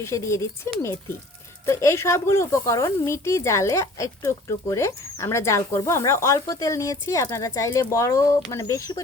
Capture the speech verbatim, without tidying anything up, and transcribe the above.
দিয়ে দিচ্ছি মেথি। তো এই সবগুলো উপকরণ মিটি জালে একটু একটু করে আমরা জাল করব। আমরা অল্প তেল নিয়েছি, আপনারা চাইলে বড় মানে বেশি।